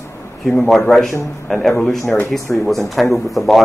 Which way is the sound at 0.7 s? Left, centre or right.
Centre.